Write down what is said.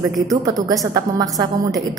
Begitu, petugas tetap memaksa pemuda itu.